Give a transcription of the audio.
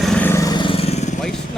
Vaishnav.